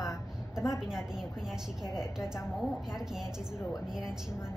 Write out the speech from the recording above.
ဓမ္မပညာသင်ယူခွင့်ရရှိခဲ့တဲ့အတွက်ကြောင့်မို့ ဘုရားသခင်ရဲ့ကျေးဇူးတော်ကို အမြဲတမ်းချီးမွမ်း။